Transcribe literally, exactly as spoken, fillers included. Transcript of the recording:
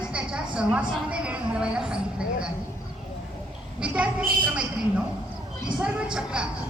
त्याच्या सहवासामध्ये वेळ घालवायला सांगितलं गेलं आहे. विद्यार्थी मित्रमैत्रिणींनो, निसर्ग चक्रात.